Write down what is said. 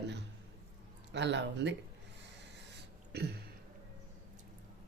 అలా ఉంది.